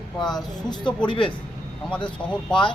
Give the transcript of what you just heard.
সুস্থ পরিবেশ আমাদের শহর পায়।